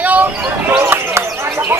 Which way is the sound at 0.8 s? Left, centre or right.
Right.